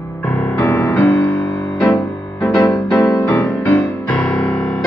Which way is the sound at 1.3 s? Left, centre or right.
Left.